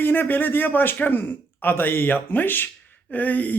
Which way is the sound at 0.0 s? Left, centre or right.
Left.